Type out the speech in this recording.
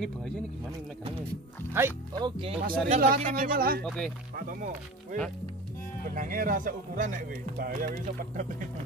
Ini bahaya nih, gimana ini megangnya? Hai, oke. Masukin lah tangannya lah. Oke. Pak Tomo, kuwi benangnya rasa ukuran nek kuwi. Bahaya kuwi iso pedhot.